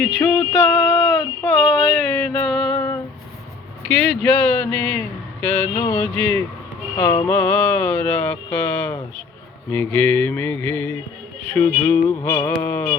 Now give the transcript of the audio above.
কিছু তার পায় না। কে জানে কেন যে আমার আকাশ মেঘে মেঘে শুধু ভয়।